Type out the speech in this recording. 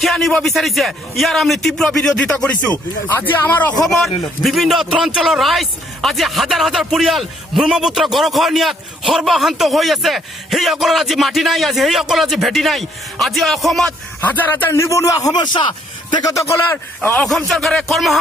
আনিব বিচাৰিছে, ইয়াৰ আমি তীব্ৰ বিৰোধিতা কৰিছো। আজি আমাৰ অসমৰ বিভিন্ন অঞ্চলৰ ৰাইজ আজি হাজাৰ হাজাৰ পৰিয়াল ব্ৰহ্মপুত্ৰ গৰাখহনীয়াত সৰ্বশান্ত হৈ আছে। সেইসকলৰ আজি মাটি নাই, আজি সেইসকলৰ আজি ভেটি নাই। আজি অসমত হাজাৰ হাজাৰ নিবনুৱা সমস্যা, তেখেতসকলৰ অসম চৰকাৰে কৰ্ম।